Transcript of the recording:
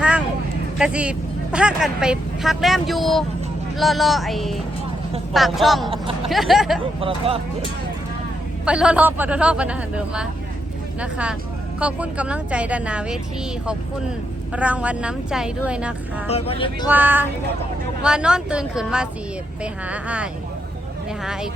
ทางกะสิพากันไปพักแรมอยู่ รอๆไอ้ ปากช่อง ไปรอๆปตทปนะเดิมมานะคะ ขอบคุณกำลังใจด้านหน้าเวทีขอบคุณรางวัลน้ำใจด้วยนะคะ ว่านอนตื่นขึ้นว่าสิไปหาอ้าย ไปหาไอ้